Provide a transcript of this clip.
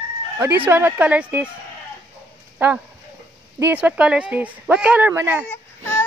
Oh, this one, what color is this? Ah. This, what color is this? What color mo na?